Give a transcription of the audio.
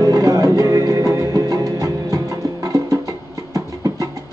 Ayé.